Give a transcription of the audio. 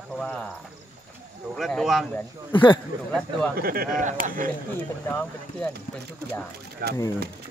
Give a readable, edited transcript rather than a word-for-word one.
เพราะว่า ถูกลัดดวง เหมือนถูกลัดดวง เป็นพี่เป็นน้องเป็นเพื่อนเป็นทุกอย่าง นี่